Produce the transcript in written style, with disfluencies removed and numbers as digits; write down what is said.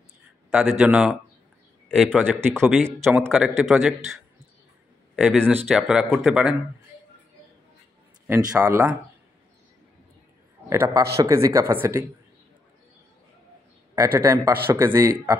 তাদের জন্য এই প্রজেক্টটি খুবই চমৎকার একটি প্রজেক্ট। এই বিজনেসটি আপনারা করতে পারেন ইনশাআল্লাহ। এটা 500 KG capacity, at a time 500 KG.